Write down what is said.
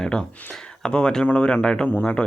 കേട്ടോ. അപ്പോൾ വറ്റൽമുളക് രണ്ടായിട്ടോ മൂന്നായിട്ടോ.